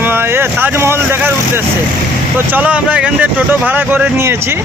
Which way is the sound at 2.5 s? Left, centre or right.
Centre.